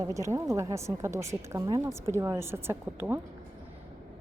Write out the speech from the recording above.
Гривень, легесенька досить тканина. Сподіваюся, це котон.